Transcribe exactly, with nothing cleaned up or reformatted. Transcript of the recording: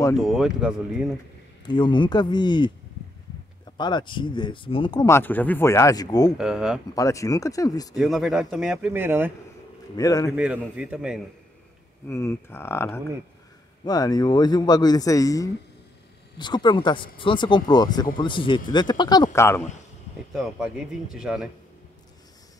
um ponto oito, gasolina. E eu nunca vi a Parati, esse monocromático. Eu já vi Voyage, Gol, Uhum. Um Parati nunca tinha visto. Eu, na verdade, também é a primeira, né? Primeira, né? Primeira, não vi também, né? Hum, caraca. Bonito. Mano, e hoje um bagulho desse aí. Desculpa perguntar, quando você comprou? Você comprou desse jeito? Deve ter pagado caro, mano. Então, eu paguei vinte já, né?